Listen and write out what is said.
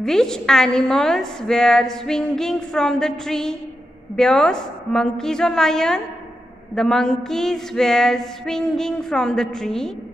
Which animals were swinging from the tree? Bears, monkeys or lion? The monkeys were swinging from the tree.